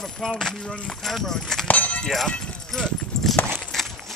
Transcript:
A problem with me running the camera on you, do you? Yeah. Good.